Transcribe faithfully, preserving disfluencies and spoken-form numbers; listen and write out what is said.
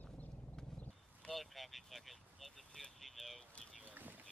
Solid copy, second. Let the C O C know when you are complete.